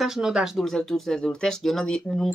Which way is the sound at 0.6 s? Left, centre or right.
Centre.